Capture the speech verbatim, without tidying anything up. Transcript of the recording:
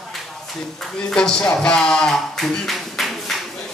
Nyame nhyira paa. Odi.